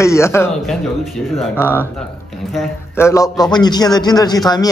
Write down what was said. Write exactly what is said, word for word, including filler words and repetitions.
以。像擀饺子皮似的，啊，擀开。呃，老老婆，你现在真的这团面。